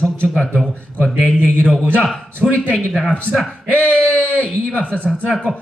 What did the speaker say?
청춘 같고 그 내일 얘기로고. 자, 소리 땡긴다 갑시다. 에, 이 박사 잡고.